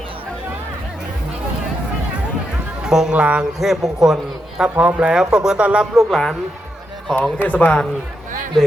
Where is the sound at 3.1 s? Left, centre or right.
Right.